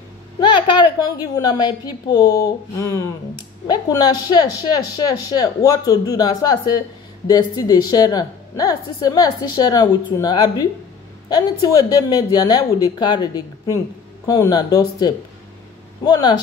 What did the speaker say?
Na I carry come give una, my people. Make una share, share, share, share. What to do na so I say dem still dey share am. Na I still say make I still share am with una, abi? Anything wey dey media na we dey carry dey bring come una doorstep. Make una.